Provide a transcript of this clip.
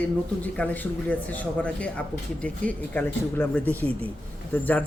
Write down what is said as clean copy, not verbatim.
নতুন যে কালেকশনগুলি আছে সবার আগে আপুকে ডেকে এই কালেকশনগুলো আমরা দেখিয়ে দিই। তো যার